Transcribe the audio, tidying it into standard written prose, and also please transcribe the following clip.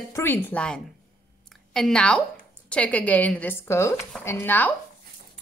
Print line. And now check again this code, and now.